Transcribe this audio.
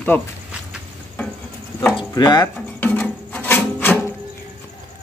Top. Kita jebret.